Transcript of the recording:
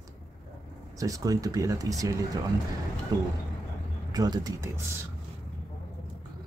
So it's going to be a lot easier later on to draw the details.